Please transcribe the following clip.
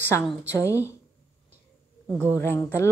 Sangcoy goreng telur.